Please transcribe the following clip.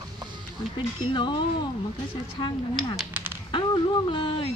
มันเป็นกิโล มันก็จะชั่งน้ำหนัก อ้าวร่วงเลย